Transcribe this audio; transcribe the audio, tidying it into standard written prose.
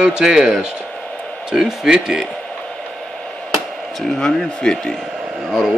Test. 250. 250. All the